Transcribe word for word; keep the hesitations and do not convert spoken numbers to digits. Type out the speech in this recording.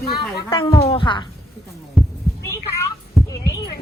แตงโมค่ะ พี่คะอยู่นี่อยู่